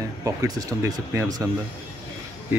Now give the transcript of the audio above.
Pocket system देख सकते हैं आप इसके अंदर। ये।